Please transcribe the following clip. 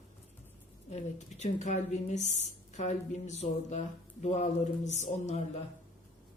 Evet, bütün kalbimiz orada, dualarımız onlarla.